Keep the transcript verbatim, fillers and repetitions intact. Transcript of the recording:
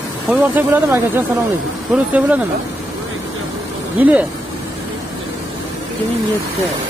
Qo'yib yuborsak bo'ladimi, akajon? Assalomu alaykum. Ko'rib bo'ladimi? Yili ikki ming yetti.